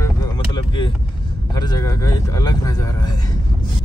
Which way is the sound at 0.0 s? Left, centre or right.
Centre.